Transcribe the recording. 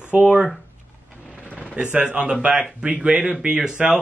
4. It says on the back, be greater, be yourself.